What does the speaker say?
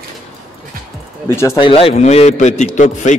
Deci asta e live, nu e pe TikTok fake.